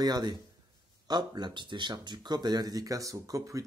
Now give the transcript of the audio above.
Regardez. Hop, la petite écharpe du COP. D'ailleurs, dédicace au COP8.